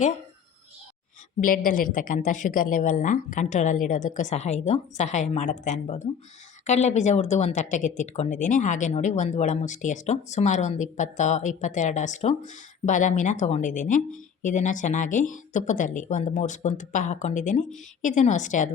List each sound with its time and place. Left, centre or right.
1.4 s speech: left